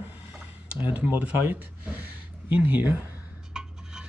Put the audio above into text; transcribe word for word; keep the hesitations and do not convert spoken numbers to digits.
I had to modify it. In here.